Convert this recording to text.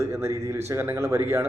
എന്ന രീതിയിൽ വിശകലനങ്ങൾ വരികയാണ്.